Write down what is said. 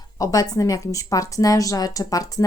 Obecnym jakimś partnerze czy partnerce.